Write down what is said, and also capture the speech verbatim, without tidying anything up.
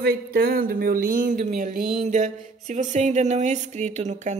Aproveitando, meu lindo, minha linda, se você ainda não é inscrito no canal,